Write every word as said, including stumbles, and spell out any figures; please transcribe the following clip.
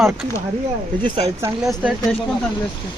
भारी आहे. त्याची साईज चांगली असते, टेस्ट पण चांगली असते.